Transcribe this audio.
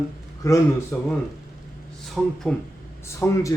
그런 눈썹은 성품, 성질.